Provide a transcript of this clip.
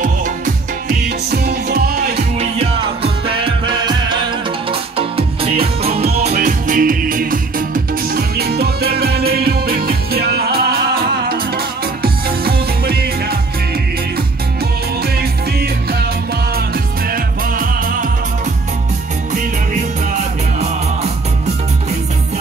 Відчуваю я до тебе, як промовити, що ніхто тебе не любить, як я. Буду мріяти, коли зірка впаде з неба, біля вівтаря.